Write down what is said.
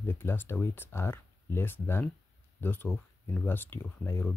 The cluster weights are less than those of University of Nairobi.